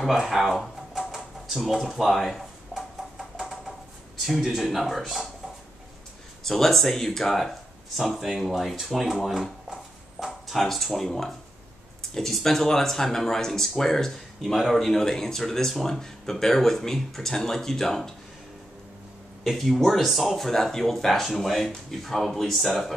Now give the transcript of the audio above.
About how to multiply two-digit numbers. So let's say you've got something like 21 times 21. If you spent a lot of time memorizing squares, you might already know the answer to this one, but bear with me, pretend like you don't. If you were to solve for that the old-fashioned way, you'd probably set up a